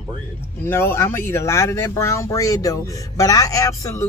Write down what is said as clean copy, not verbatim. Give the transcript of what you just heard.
Bread. No, I'm gonna eat a lot of that brown bread though. Yeah. But I absolutely